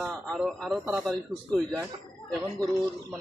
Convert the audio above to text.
আরো আরো তাড়াতাড়ি সুস্থ হয়ে যায়। এখন গরুর মানে।